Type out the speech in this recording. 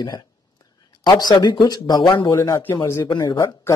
है। अब सभी कुछ भगवान भोलेनाथ की मर्जी पर निर्भर।